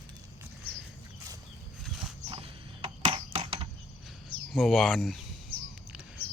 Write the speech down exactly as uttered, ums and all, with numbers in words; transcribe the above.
เมื่อวาน